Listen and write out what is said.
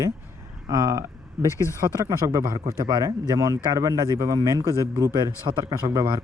বেশ কিছু ছত্রাকনাশক ব্যবহার করতে পারে, যেমন কার্বনডাজিম এবং ম্যানকোজেব গ্রুপের ছত্রাকনাশক ব্যবহার।